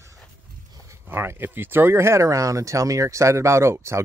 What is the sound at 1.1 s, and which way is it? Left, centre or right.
Speech, right.